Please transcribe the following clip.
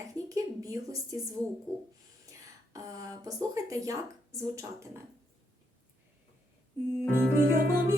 Техніки біглості звуку. Послухайте, як звучатиме. Мі, фі, я, фа, мі.